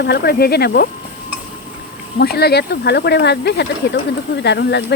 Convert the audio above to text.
ভালো করে ভেজে নেব। মশলা যত ভালো করে ভাজবে সেটা খেতেও কিন্তু খুবই দারুণ লাগবে।